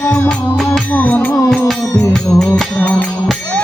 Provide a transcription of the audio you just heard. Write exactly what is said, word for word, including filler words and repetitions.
আমার মন দেহ প্রাণ।